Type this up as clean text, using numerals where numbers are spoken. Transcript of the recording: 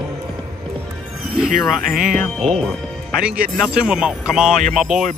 Here I am. Oh, I didn't get nothing with my... Come on, you're my boy.